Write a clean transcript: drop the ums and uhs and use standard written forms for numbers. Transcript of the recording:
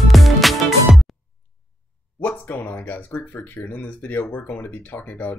What's going on, guys? Greek Freak here, and in this video we're going to be talking about